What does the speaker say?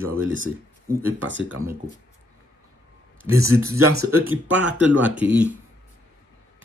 Avait laissé. Où est passé Kameko? Les étudiants, c'est eux qui partent l'accueillir.